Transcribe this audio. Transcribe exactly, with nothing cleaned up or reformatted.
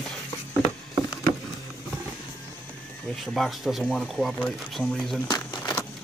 Which the box doesn't want to cooperate for some reason.